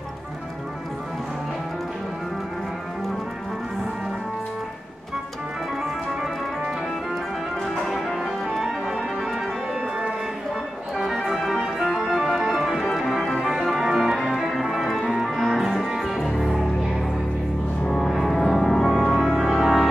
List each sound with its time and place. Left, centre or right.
7.6 s music: centre
8.5 s music: centre
9.8 s music: right
11.0 s organ: centre
14.3 s music: centre
17.8 s music: centre
18.1 s organ: centre